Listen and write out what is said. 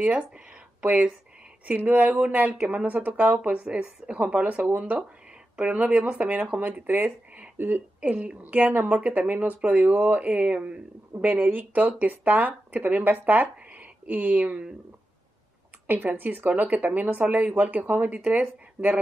Vidas, pues sin duda alguna el que más nos ha tocado pues es Juan Pablo II, pero no olvidemos también a Juan XXIII, el gran amor que también nos prodigó Benedicto, que también va a estar, y Francisco, ¿no? Que también nos habla igual que Juan XXIII de